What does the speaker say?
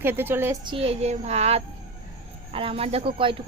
খেতে চলে এসেছি, এই যে ভাত, আর আমার দেখো কয়টুকু।